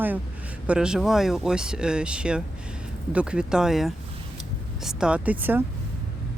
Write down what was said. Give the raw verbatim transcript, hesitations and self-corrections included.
Переживаю, ось ще доквітає статиця.